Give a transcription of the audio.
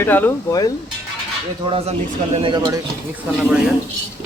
आलू बॉयल। ये थोड़ा सा मिक्स कर लेने का पड़ेगा, मिक्स करना पड़ेगा।